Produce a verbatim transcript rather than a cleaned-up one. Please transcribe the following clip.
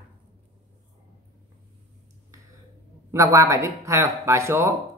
Chúng ta qua bài tiếp theo, bài số.